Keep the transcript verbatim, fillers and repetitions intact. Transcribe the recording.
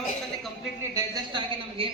ಅಲ್ಲಿ completely digest ಆಗಿ ನಮ್ಗೆ.